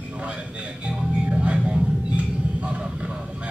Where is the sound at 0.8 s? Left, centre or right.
Right.